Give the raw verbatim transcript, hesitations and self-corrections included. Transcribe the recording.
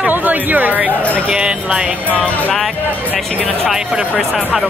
Hold like yours. Mark again, like um, back. Actually gonna try for the first time how to.